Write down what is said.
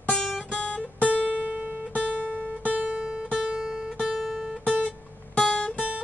(no speech)